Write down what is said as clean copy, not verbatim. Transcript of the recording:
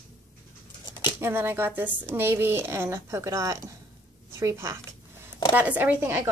And then I got this navy and polka dot 3-pack. That is everything I got.